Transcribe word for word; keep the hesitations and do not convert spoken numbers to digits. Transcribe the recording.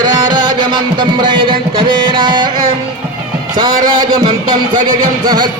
రాజమంతం రైదం కవేనాం సారాజమంతం సజయం సహస్ర.